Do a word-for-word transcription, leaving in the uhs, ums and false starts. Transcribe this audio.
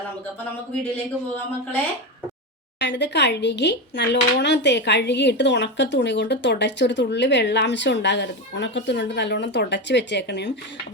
നമുക്ക് അപ്പോൾ നമുക്ക് വീഡിയോയിലേക്ക് പോകാം മക്കളെ. ഞാനിത് കഴുകി നല്ലോണം കഴുകിയിട്ട് ഉണക്ക തുണി കൊണ്ട് തുടച്ചൊരു തുള്ളി വെള്ളാംശം ഉണ്ടാകരുത്. ഉണക്കത്തുണി കൊണ്ട് നല്ലോണം തുടച്ച് വെച്ചേക്കണേ.